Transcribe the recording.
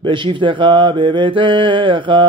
בשבתך בביתך.